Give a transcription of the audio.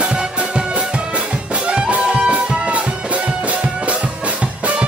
(no speech)